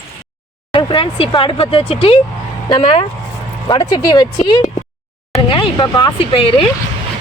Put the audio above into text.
Friends, இப்போ அடுப்பத்தை வச்சுட்டு நம்ம வடைச்சட்டியை வச்சு பாருங்க. இப்போ பாசிப்பயிறு.